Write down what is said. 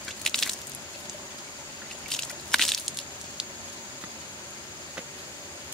(no speech)